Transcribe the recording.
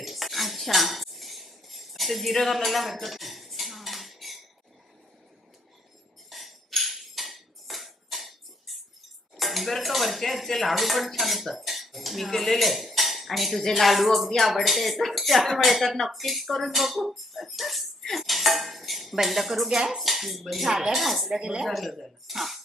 अच्छा. आता जिरं घालायला हरकत नाही. बरं का, वरच्या ह्याचे लाडू पण छान होतात, मी केलेले आहेत. आणि तुझे लाडू अगदी आवडते, त्यामुळे तर नक्कीच करून बघू. बंद करू गॅस? बंद. झालंय, भाजलं गेलंय. झालं झालं. हा.